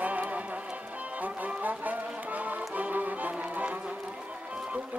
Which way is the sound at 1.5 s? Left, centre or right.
Right.